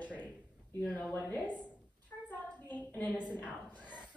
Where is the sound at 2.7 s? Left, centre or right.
Centre.